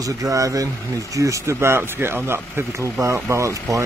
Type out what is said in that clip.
Are driving and he's just about to get on that pivotal balance point.